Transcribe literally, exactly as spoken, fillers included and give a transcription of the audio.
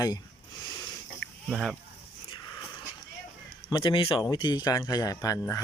นะครับ มันจะมีสองวิธีการขยายพันธุ์นะครับ